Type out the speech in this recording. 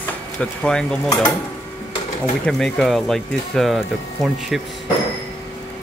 The triangle model. We can make like this, the corn chips.